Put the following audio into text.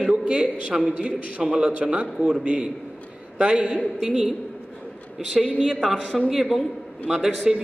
লোকে স্বামীজির সমালোচনা করবে। তাই তিনি সেই নিয়ে তার সঙ্গে এবং মাদার।